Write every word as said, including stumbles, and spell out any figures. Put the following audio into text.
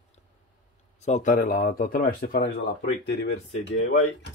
Salutare la toată lumea, Ștefan aici de la Proiecte Diverse D I Y.